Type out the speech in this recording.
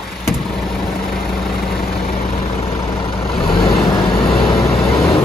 (no speech)